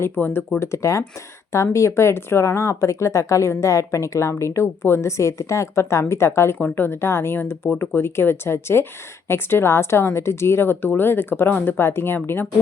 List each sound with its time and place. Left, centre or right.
0.0 s speech: left
0.6 s speech: left
6.6 s speech: left